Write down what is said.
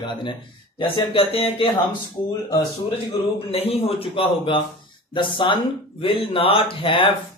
लगा देना है। जैसे हम कहते हैं कि हम स्कूल, सूरज गुरूब नहीं हो चुका होगा, the sun will not have।